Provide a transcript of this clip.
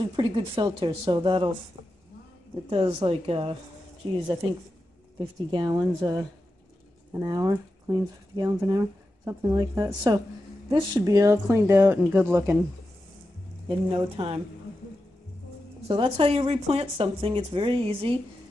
A pretty good filter, so it does like, geez, I think 50 gallons an hour, cleans 50 gallons an hour, something like that. So this should be all cleaned out and good looking in no time. So that's how you replant something. It's very easy.